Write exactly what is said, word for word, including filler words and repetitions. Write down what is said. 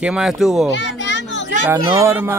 ¿Quién más estuvo? La Norma.